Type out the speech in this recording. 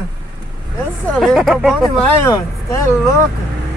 Eu sou louco, ficou bom demais, mano. Você é louco.